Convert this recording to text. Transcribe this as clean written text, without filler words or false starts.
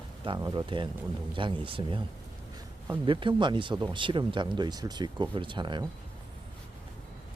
땅으로 된 운동장이 있으면 한 몇 평만 있어도 실험장도 있을 수 있고 그렇잖아요.